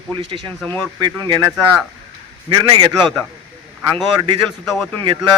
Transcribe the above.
Police station समोर पेटून घेण्याचा निर्णय घेतला होता. अंगावर डिझेलसुद्धा ओतून घेतलं.